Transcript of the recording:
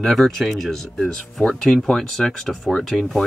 Never changes is 14.6 to 14.